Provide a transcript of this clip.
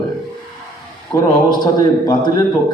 কোনো অবস্থাতে বাতিলের পক্ষে।